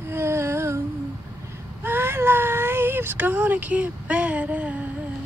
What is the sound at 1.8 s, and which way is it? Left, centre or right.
Speech, right.